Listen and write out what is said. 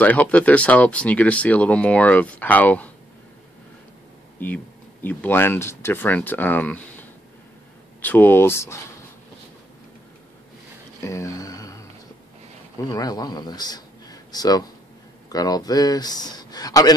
I hope that this helps and you get to see a little more of how you blend different tools. And moving right along on this. So, got all this. And